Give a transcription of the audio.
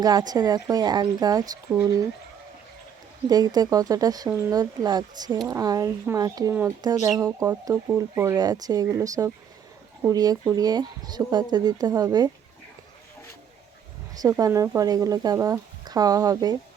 গাছে দেখো এক গাছ কুল, দেখতে কতটা সুন্দর লাগছে। আর মাটির মধ্যেও দেখো কত কুল পড়ে আছে। এগুলো সব কুড়িয়ে কুড়িয়ে শুকাতে দিতে হবে। শুকানোর পর এগুলোকে আবার খাওয়া হবে।